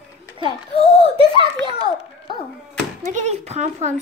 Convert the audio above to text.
Okay. Oh, this has yellow. Oh, look at these pom-poms.